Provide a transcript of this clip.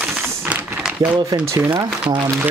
Yellowfin tuna.